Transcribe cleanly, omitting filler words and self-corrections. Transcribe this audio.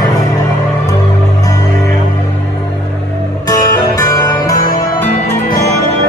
(no speech)